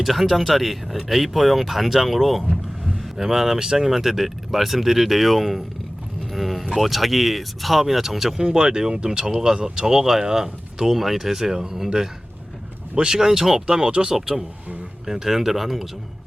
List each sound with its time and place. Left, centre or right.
0.0 s speech: centre
8.4 s speech: right
13.7 s speech: right
14.1 s speech: centre